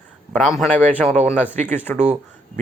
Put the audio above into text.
బ్రాహ్మణ వేషంలో ఉన్న శ్రీకృష్ణుడు.